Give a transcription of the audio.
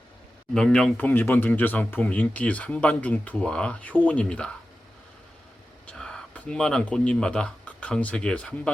명명품 이번 등재 상품 인기 3반중투와 효은입니다. 자, 풍만한 꽃잎마다 극황색의